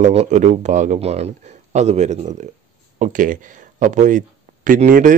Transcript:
ഒരു ഭാഗമാണ് അത് വരുന്നത്. ഓക്കെ, അപ്പോൾ പിന്നീട്.